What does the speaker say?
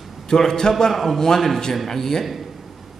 تعتبر أموال الجمعية.